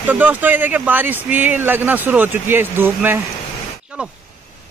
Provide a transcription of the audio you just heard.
तो दोस्तों ये देखिए बारिश भी लगना शुरू हो चुकी है इस धूप में। चलो।